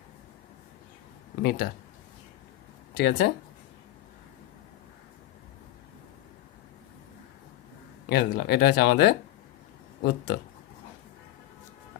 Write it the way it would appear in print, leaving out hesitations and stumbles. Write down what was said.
Metre. ঠিক আছে, এখানে দিলাম, এটা হচ্ছে আমাদের উত্তর।